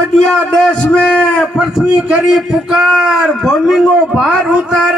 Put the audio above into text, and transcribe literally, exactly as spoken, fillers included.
दिया देश में पृथ्वी करी पुकार, भूमि को भार उतार।